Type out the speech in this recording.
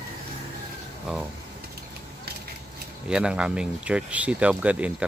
Oh. Yan ang aming church, City of God.